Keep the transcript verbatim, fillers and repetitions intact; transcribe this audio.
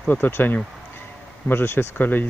W otoczeniu. Może się z kolei.